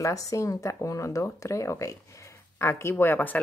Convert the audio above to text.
La cinta, 1, 2, 3, ok. Aquí voy a pasar.